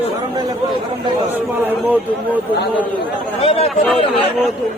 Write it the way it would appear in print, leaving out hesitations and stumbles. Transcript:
Rasmalai, মধু মধু মধু মধু মধু।